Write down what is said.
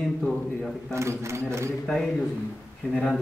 Afectándolos de manera directa a ellos y generando.